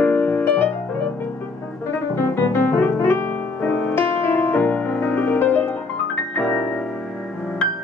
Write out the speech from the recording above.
(no speech)